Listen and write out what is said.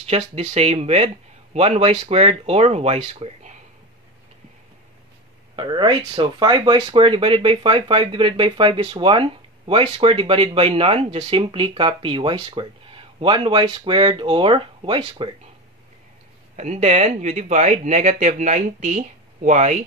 Just the same with 1y squared or y squared. Alright, so 5y squared divided by 5, 5 divided by 5 is 1. Y squared divided by none, just simply copy y squared. 1y squared or y squared. And then you divide negative 90y.